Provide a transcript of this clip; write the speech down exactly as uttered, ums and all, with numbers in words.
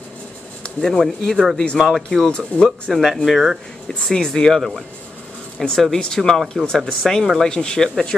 Then when either of these molecules looks in that mirror, it sees the other one. And so these two molecules have the same relationship that you're